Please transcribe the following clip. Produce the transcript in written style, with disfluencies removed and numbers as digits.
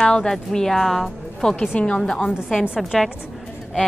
That we are focusing on the same subject.